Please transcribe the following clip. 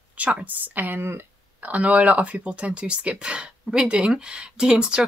charts. And I know a lot of people tend to skip reading the